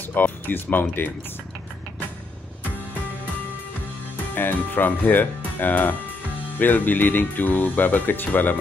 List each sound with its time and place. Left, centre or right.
0.1 s speech: left
4.4 s speech: left